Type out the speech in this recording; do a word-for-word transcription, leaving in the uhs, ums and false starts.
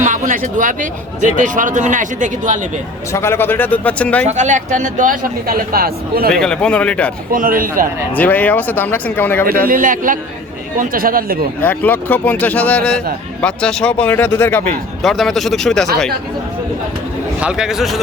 মা বোন এসে দোয়াবে, যেতে সরজমিনে এসে দেখি দোয়া নেবে। সকালে কত লিটার দুধ পাচ্ছেন ভাই? সকালে একটা নে দশ আর বিকালে পাঁচ, পনেরো। বিকালে পনেরো লিটার। পনেরো লিটার। জি ভাই, এই অবস্থায় দাম রাখছেন কেমন গাভীটার? এটা নিলে এক লাখ পঞ্চাশ হাজার নেবো। এক লক্ষ পঞ্চাশ হাজার বাচ্চা সহ পনেরো লিটার দুধের গাভী। দরদামে তো সুযোগ সুবিধা আছে ভাই? হালকা কিছু সুযোগ।